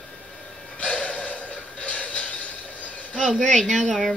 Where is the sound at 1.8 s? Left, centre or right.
Left.